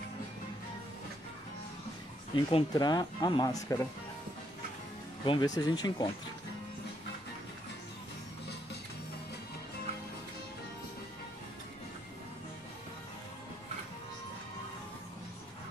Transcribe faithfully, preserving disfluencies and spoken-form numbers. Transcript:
Encontrar a máscara. Vamos ver se a gente encontra.